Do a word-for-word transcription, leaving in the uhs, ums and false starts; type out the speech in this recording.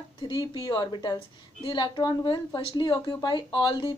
three p orbitals. The electron will firstly occupy all the